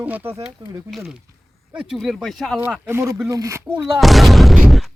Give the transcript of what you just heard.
হতাছে, তুমি এটা খুলে লই। এই চুরের বাইসা আল্লাহ, এ মুরব্বি লুঙ্গি কুলা।